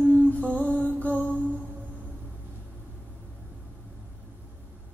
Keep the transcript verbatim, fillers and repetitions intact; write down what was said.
For gold.